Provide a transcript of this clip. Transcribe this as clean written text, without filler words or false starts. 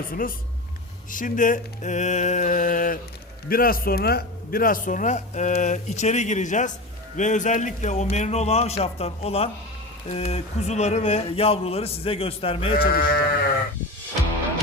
Şimdi biraz sonra içeri gireceğiz ve özellikle o Merino Landschaft'tan olan kuzuları ve yavruları size göstermeye çalışacağım.